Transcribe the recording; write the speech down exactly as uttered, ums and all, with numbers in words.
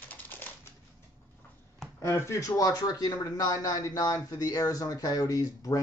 And a Future Watch rookie number to nine ninety-nine for the Arizona Coyotes, Brent.